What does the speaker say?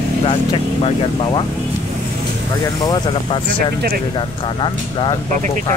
Kita cek bagian bawah. Bagian bawah terdapat sen kiri dan kanan dan pembukaan.